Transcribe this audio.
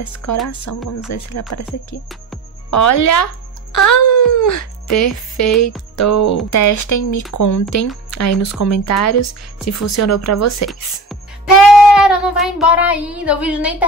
Esse coração, vamos ver se ele aparece aqui. Olha! Ah, perfeito! Testem, me contem aí nos comentários se funcionou pra vocês. Pera, não vai embora ainda, o vídeo nem